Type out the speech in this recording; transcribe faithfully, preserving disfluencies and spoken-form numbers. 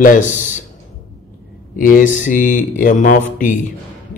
Plus A C M of t.